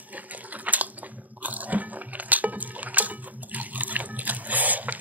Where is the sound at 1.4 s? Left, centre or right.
Right.